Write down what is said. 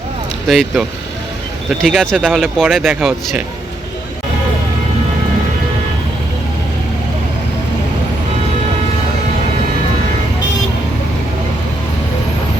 তো এই তো, তো ঠিক আছে, তাহলে পরে দেখা হচ্ছে।